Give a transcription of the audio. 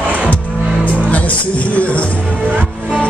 I sit here.